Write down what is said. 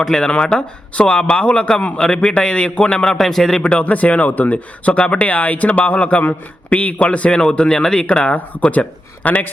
అనమాట. సో ఆ బాహులకం రిపీట్ అయ్యేది ఎక్కువ number of times ఏది రిపీట్ అవుతుంది? 7 అవుతుంది. సో కాబట్టి ఆ ఇచ్చిన బాహులకం పి ఈక్వల్ 7 అవుతుంది అన్నది ఇక్కడ క్వశ్చన్.